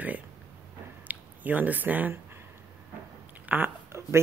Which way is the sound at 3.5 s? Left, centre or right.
Right.